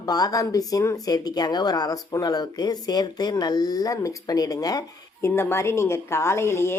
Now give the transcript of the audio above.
பாதாம் பிசின் சேர்த்திக்காங்க, ஒரு அரை ஸ்பூன் அளவுக்கு சேர்த்து நல்லா மிக்ஸ் பண்ணிவிடுங்க. இந்த மாதிரி நீங்கள் காலையிலேயே